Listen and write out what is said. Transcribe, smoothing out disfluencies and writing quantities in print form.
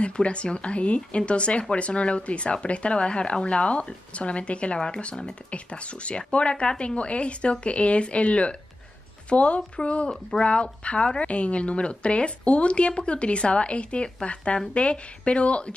Depuración ahí. Entonces por eso no lo he utilizado. Pero esta la voy a dejar a un lado. Solamente hay que lavarlo, solamente está sucia. Por acá tengo esto que es el Foolproof Brow Powder en el número 3. Hubo un tiempo que utilizaba este bastante, pero